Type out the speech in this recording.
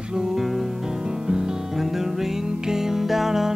Floor when the rain came down on.